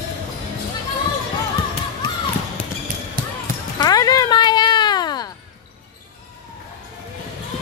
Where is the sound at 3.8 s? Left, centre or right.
Centre.